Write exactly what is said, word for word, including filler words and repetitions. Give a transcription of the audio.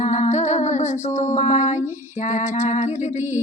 बसतो बाई, त्याच्या कीर्ती.